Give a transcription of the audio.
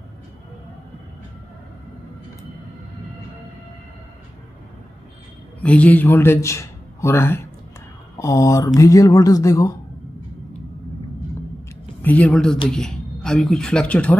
VGH voltage हो रहा है। और VGL voltage देखो, VGL voltage देखिए अभी कुछ फ्लक्चुएट हो रहा।